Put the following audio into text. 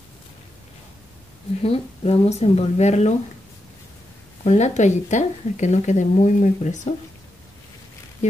Vamos a envolverlo con la toallita, para que no quede muy muy grueso. Y